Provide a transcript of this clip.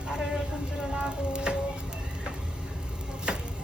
파를 손질을 하고.